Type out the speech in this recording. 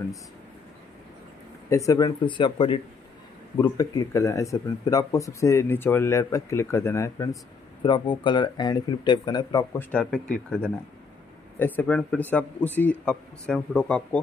ऐसे फ्रेंड फिर से आपको एडिट ग्रुप पे क्लिक कर देना है। ऐसे फ्रेंड फिर आपको सबसे नीचे वाले लेयर पर क्लिक कर देना है फ्रेंड्स। फिर आपको colour and flip type करना है, फिर आपको स्टार पे क्लिक कर देना है। ऐसे फ्रेंड फिर से आप उसी आप सेम फोटो को आपको।